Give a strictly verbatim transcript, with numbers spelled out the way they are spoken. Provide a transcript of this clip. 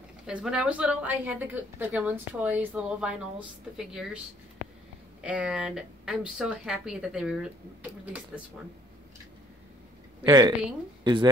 Because when I was little, I had the, the Gremlins toys, the little vinyls, the figures. And I'm so happy that they re released this one. Reason Hey, being, is that